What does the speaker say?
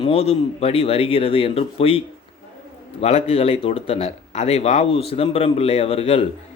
மோதும்படி வருகிறது என்று பொய் வழக்குகளை தொடுத்தனர். அதை வ.உ. சிதம்பரம் பிள்ளை அவர்கள்